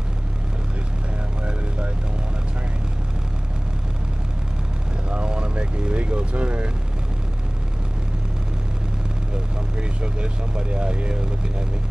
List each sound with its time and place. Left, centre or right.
5.1 s vehicle: right
9.8 s speech: right